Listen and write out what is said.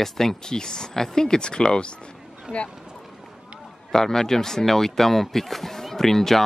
Este închis. I think it's closed. Yeah. Dar mergem să ne uităm un pic prin geam.